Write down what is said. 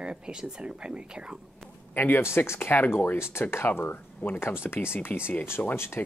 A patient-centered primary care home. And you have 6 categories to cover when it comes to PCPCH. So why don't you take